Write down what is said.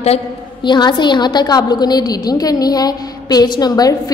तक, यहाँ से यहाँ तक आप लोगों ने रीडिंग करनी है। Page number.